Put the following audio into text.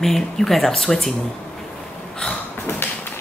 Man, you guys, I'm sweating.